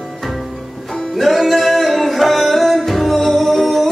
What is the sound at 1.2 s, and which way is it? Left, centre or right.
Music, centre.